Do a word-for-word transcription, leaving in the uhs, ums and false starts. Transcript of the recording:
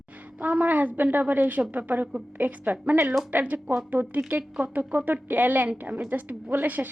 তো আমার হাজব্যান্ড আবার এইসব ব্যাপারে খুব এক্সপার্ট, মানে লোকটার যে কত দিকে কত কত ট্যালেন্ট আমি জাস্ট বলে শেষ।